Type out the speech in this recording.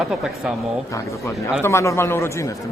Tata tak samo. Tak, dokładnie. A kto ma normalną rodzinę w tym